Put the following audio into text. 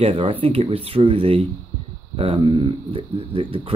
I think it was through the